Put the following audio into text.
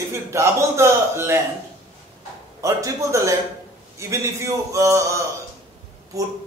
If you double the land or triple the land, even if you put